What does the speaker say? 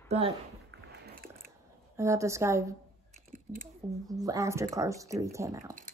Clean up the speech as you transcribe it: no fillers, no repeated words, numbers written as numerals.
But I got this guy after Cars 3 came out.